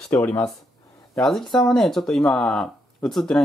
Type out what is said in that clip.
しております。で、あずきさんはね、ちょっと今映ってない。